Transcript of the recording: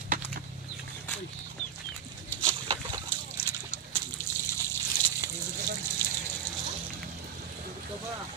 Ka ba?